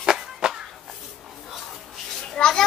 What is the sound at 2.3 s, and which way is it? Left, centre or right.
Children playing, centre.